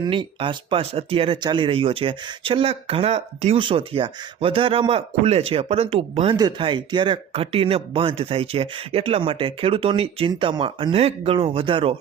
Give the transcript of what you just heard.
આસપાસ અત્યારે ચાલી રહ્યો છે. છેલ્લા ઘણા દિવસો થયા વધારામાં ખુલે છે, પરંતુ બંધ થાય ત્યારે ઘટીને બંધ થાય છે. એટલા માટે ખેડૂતોની ચિંતામાં અનેક ગણો વધારો.